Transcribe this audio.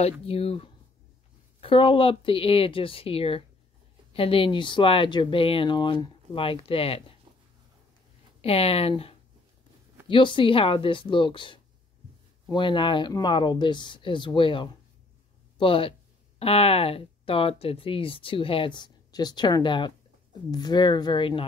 But you curl up the edges here and then you slide your band on like that. And you'll see how this looks when I model this as well. But I thought that these two hats just turned out very, very nice.